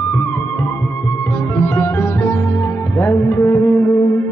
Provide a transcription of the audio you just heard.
දැන් දෙවිඳුන්.